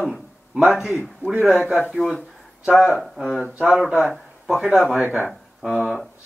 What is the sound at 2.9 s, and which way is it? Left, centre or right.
Speech, centre.